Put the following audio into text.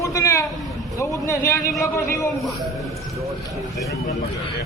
14 ને 14 ને 86 લખો શિવમમાં.